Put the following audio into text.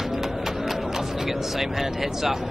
Not often you get the same hand heads up.